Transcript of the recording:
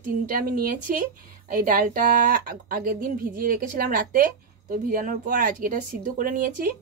টিনটা আমি নিয়েছি। এই ডালটা আগের দিন ভিজিয়ে রেখেছিলাম রাতে, তো ভিজানোর পর আজকে এটা সিদ্ধ করে নিয়েছি।